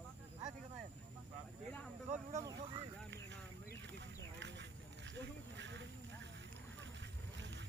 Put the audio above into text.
আয় ঠিক আছে। ছবি উড়াবো ছবি।